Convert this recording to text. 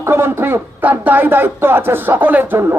মুখ্যমন্ত্রী, তার দায় দায়িত্ব আছে সকলের জন্য।